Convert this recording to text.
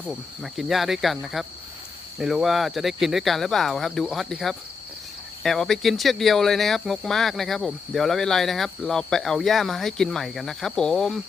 ผมมากินหญ้าด้วยกันนะครับ ไม่รู้ว่าจะได้กินด้วยกันหรือเปล่าครับ ดูออสดีครับ แอบเอาไปกินเชือกเดียวเลยนะครับ งกมากนะครับ ผมเดี๋ยวเราไปไรนะครับ เราไปเอาหญ้ามาให้กินใหม่กันนะครับผม